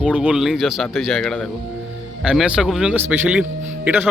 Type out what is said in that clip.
শোরগোল নেই, জাস্ট রাতের জায়গাটা দেখো। অ্যাম্বিয়েন্সটা খুব সুন্দর, স্পেশালি এটা।